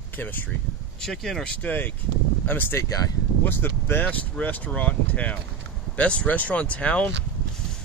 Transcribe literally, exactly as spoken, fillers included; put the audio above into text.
Chemistry. Chicken or steak? I'm a steak guy. What's the best restaurant in town? Best restaurant in town?